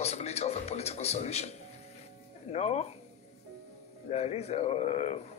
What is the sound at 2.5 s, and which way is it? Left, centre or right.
Speech, left.